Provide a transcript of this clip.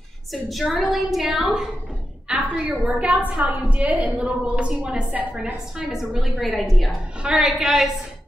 So journaling down after your workouts how you did and little goals you want to set for next time is a really great idea. All right, guys.